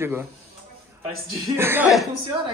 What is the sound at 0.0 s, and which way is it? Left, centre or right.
A man's voice, centre.